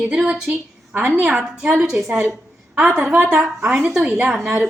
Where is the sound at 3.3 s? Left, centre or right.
Centre.